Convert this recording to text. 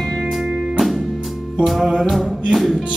Why don't you